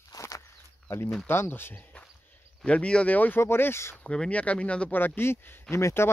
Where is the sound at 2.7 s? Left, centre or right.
Left.